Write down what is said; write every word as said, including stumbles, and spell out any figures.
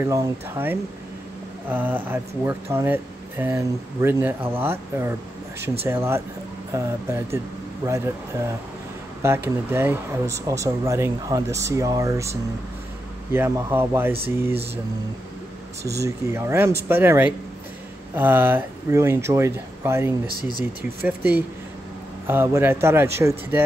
Long time. Uh, I've worked on it and ridden it a lot, or I shouldn't say a lot, uh, but I did ride it uh, back in the day. I was also riding Honda C Rs and Yamaha Y Zs and Suzuki R Ms, but at any rate, uh, really enjoyed riding the C Z two fifty. Uh, what I thought I'd show today